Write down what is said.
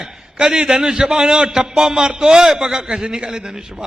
कधी धनुष्यबाण ठप्पा मारतोय. बघा कसे निघाले धनुष्यबाण.